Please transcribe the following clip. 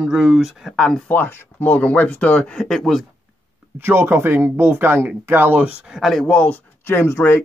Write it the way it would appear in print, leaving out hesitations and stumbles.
Andrews and Flash Morgan Webster. It was Joe Coffey and Wolfgang Gallus, and it was James Drake.